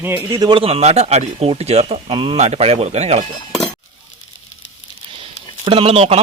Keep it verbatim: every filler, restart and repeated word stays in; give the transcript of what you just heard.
ഇനി ഇത് ഇതുപോലെ നന്നായിട്ട് അടി കൂട്ടി ചേർത്ത് നന്നായിട്ട് പഴയ പോലെ തന്നെ ഇളക്കുക. ഇവിടെ നമ്മൾ നോക്കണം.